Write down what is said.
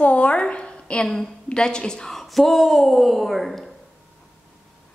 4 in Dutch is voor.